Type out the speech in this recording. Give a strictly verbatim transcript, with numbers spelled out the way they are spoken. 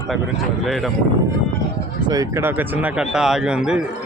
గురించి వదిలేయడం. సో ఇక్కడ ఒక చిన్న కట్ట ఆగి ఉంది.